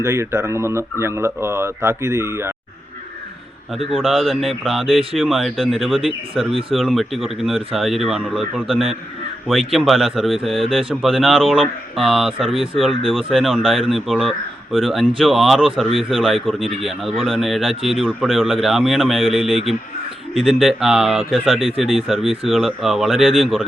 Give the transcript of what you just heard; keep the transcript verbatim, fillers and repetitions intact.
കൈയിട്ടിറങ്ങുമെന്ന് ഞങ്ങൾ താക്കീത് ചെയ്യുകയാണ്. അതുകൂടാതെ തന്നെ പ്രാദേശികമായിട്ട് നിരവധി സർവീസുകളും വെട്ടിക്കുറയ്ക്കുന്ന ഒരു സാഹചര്യമാണുള്ളത്. ഇപ്പോൾ തന്നെ വൈക്കം പാലാ സർവീസ് ഏകദേശം പതിനാറോളം സർവീസുകൾ ദിവസേന ഉണ്ടായിരുന്നു. ഇപ്പോൾ ഒരു അഞ്ചോ ആറോ സർവീസുകളായി കുറഞ്ഞിരിക്കുകയാണ്. അതുപോലെ തന്നെ ഏഴാച്ചേരി ഉൾപ്പെടെയുള്ള ഗ്രാമീണ മേഖലയിലേക്കും ഇതിന്റെ K S R T സിയുടെ ഈ സർവീസുകൾ വളരെയധികം കുറഞ്ഞു.